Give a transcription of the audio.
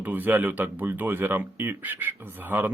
Взяли вот так бульдозером и сгорнули.